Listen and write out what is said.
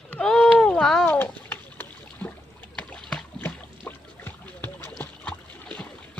Oh wow.